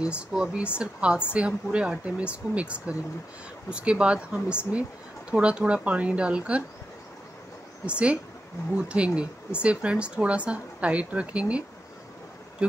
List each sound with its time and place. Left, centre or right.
0.0 s speech: centre
7.8 s speech: centre